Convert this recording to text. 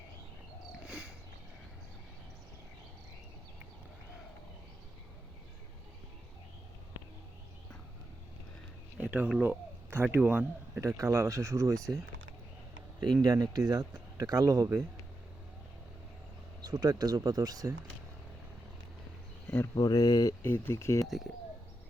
এটা হলো 31, এটা কালার আসা শুরু হয়েছে। ইন্ডিয়ান একটি জাত, এটা কালো হবে, ছোট একটা জোপা ধরছে। এরপরে এইদিকে।